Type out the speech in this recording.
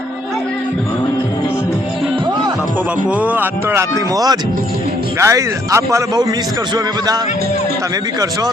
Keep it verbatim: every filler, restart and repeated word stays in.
બાપુ બાપુ, આજ તો રાતની મોજ. ગાઈઝ, આ પલ બહુ મિસ કરશું અમે બધા, તમે બી કરશો.